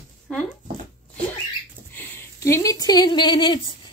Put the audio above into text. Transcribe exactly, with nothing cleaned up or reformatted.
Huh? Give me ten minutes.